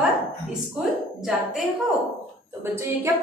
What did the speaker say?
School जाते हो। तो बच्चों ये क्या?